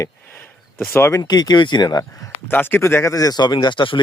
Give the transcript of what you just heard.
তো সয়াবিন কি কেউই চিনে না। তো আজকে একটু দেখাতে যে সয়াবিন গাছটা আসলে।